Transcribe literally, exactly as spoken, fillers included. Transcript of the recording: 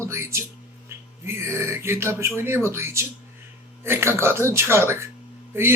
Için, G T A beş oynayamadığı için ekran kartını çıkardık. Ve